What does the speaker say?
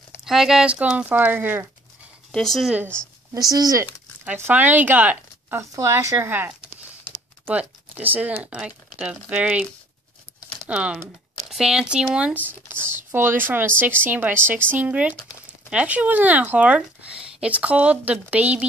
Hi guys, Goldenfire here. This is it. I finally got a flasher hat. But this isn't like the very fancy ones. It's folded from a 16 by 16 grid. It actually wasn't that hard. It's called the Baby